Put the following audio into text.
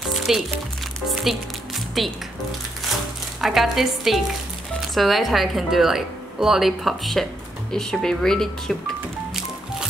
Stick, stick, stick. I got this stick. So later I can do like lollipop shape. It should be really cute.